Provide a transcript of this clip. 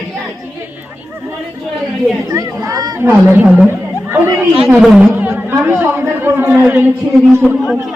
ভালো ভালো। ও দিদি, হ্যাঁ বলো। আমি সংসার করবো না, ওই জন্য ছেড়ে দিয়ে চলে যাবো।